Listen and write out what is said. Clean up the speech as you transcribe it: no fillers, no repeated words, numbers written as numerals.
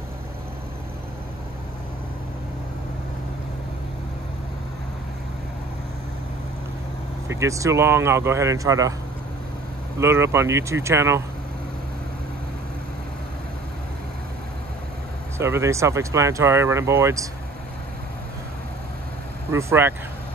If it gets too long, I'll go ahead and try to load it up on YouTube channel. So everything's self-explanatory, running boards, roof rack.